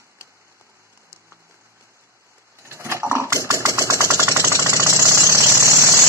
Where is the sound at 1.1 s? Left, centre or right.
Right.